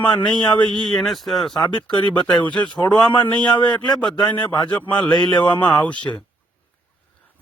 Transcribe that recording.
નહીં આવે એ એને સાબિત કરી બતાવ્યું છે. છોડવામાં નહીં આવે એટલે બધાને ભાજપમાં લઈ લેવામાં આવશે.